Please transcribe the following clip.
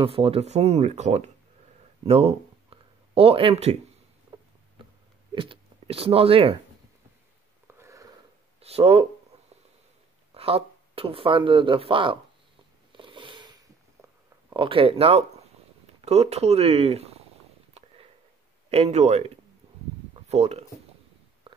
For the phone record. No, all empty. It's not there. So how to find the file? Okay, now go to the Android folder.